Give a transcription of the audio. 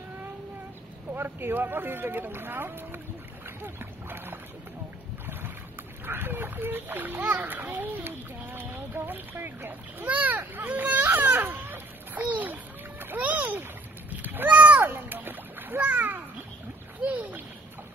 Ko arkiwa ko dito gitugnaw. If you see a crocodile, don't forget.